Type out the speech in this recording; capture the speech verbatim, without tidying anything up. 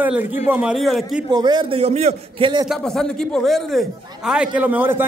El equipo amarillo, el equipo verde, Dios mío, ¿qué le está pasando al equipo verde? Ay, que lo mejor está.